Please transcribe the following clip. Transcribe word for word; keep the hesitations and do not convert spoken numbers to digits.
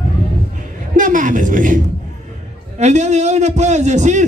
No mames, güey. El día de hoy no puedes decir.